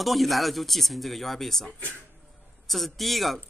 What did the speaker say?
东西来了就继承这个 UI base，这是第一个。